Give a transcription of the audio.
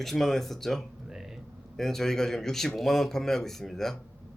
60만원 했었죠. 네. 얘는 저희가 지금 65만원 판매하고 있습니다.